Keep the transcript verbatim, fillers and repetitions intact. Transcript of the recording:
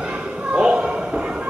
Bon.